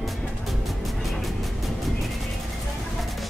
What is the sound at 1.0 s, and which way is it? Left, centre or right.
Music, centre.